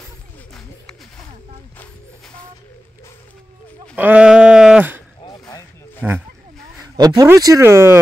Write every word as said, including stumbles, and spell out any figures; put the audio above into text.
아, 어프로치를.